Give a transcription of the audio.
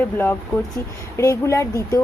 Blog করছি, regular দিতেও।